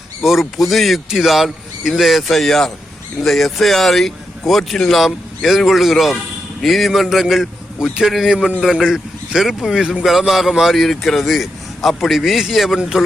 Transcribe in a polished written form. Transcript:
ஒரு புது யுக்தி தான் இந்த எஸ்ஐஆர். இந்த எஸ்ஐஆரை கோர்ட்டில் நாம் எதிர்கொள்கிறோம். நீதிமன்றங்கள், உச்ச நீதிமன்றங்கள் செருப்பு வீசும் களமாக மாறியிருக்கிறது. அப்படி வீசியவன்.